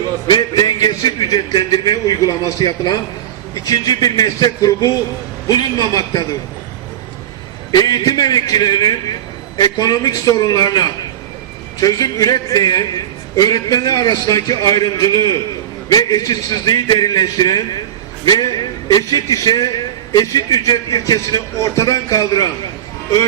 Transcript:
ve dengesiz ücretlendirme uygulaması yapılan ikinci bir meslek grubu bulunmamaktadır. Eğitim emekçilerinin ekonomik sorunlarına çözüm üretmeyen, öğretmenler arasındaki ayrımcılığı ve eşitsizliği derinleştiren ve eşit işe eşit ücret ilkesini ortadan kaldıran.